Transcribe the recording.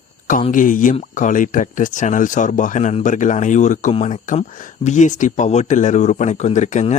காங்கேயம் காலை tractors channel சார்பாக நண்பர்கள் அனைவருக்கும் வணக்கம். VST power tiller விற்பனைக்கு வந்திருக்குங்க.